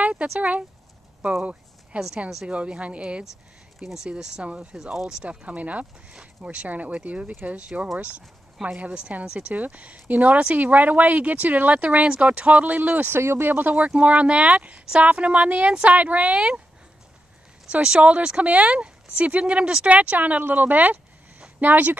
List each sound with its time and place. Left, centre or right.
0.0 s a sound: right
0.4 s speech: right
1.4 s a sound: right
2.1 s speech: right
3.8 s speech: centre
5.2 s speech: right
8.6 s a woman's voice: centre
9.1 s speech: right
13.1 s speech: right
13.7 s speech: right
16.3 s speech: centre
17.6 s speech: centre; by 21.9 s right